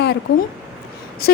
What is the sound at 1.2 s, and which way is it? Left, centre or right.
Speech, left.